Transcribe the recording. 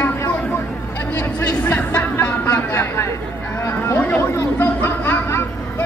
本，你最煞猛打拚个，好友誼做康康。